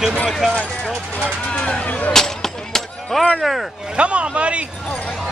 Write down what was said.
Two more times. Go for it. One more time. Harder. Come on, buddy.